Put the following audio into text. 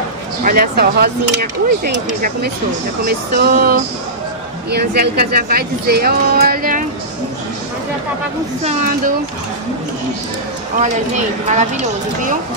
Olha só, Rosinha. Ui, gente, já começou, já começou. E a Angélica já vai dizer, olha, já tá bagunçando. Olha, gente, maravilhoso, viu?